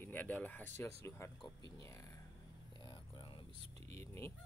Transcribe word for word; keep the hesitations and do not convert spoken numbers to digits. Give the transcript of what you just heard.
Ini adalah hasil seduhan kopinya. Ya, kurang lebih seperti ini.